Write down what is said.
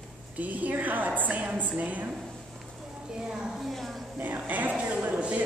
Do you hear how it sounds now? Yeah. Now, after a little bit,